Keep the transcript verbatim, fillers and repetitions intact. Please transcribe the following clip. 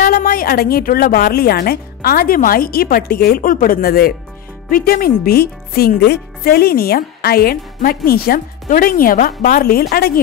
ധാരാളമായി അടങ്ങിയിട്ടുള്ള ബാർലിയാണ് ആദ്യമായി ഈ പട്ടികയിൽ ഉൾപ്പെടുന്നത്. Vitamin B, zinc, selenium, iron, magnesium തുടങ്ങിയവ ബാർലിയിൽ അടങ്ങി.